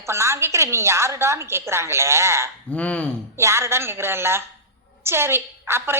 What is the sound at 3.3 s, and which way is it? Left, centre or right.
A woman's voice, right.